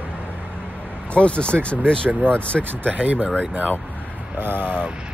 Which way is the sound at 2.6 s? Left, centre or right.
Right.